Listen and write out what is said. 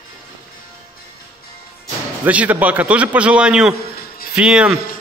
Защита бака тоже по желанию. Фен.